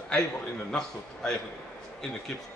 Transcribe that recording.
Ei wordt in de nacht eigenlijk in de kip.